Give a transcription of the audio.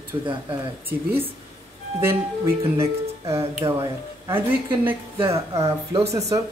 To the T-piece. Then we connect the wire and we connect the flow sensor.